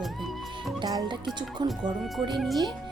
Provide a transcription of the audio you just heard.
করবেন। ডালটা কিছুক্ষণ গরম করে নিয়ে।